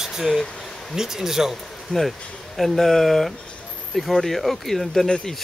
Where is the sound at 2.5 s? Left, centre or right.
Centre.